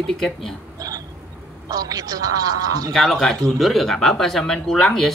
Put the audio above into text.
Tiketnya. Oh gitu. Kalau nggak diundur ya nggak apa-apa, sampean pulang ya.